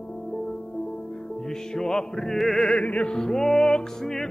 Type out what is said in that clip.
Еще апрель не сжег снега.